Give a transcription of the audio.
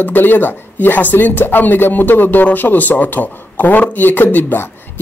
Nabadgelyada iyo xasilinta amniga muddada doorashadu socoto, ka hor iyo kadibba.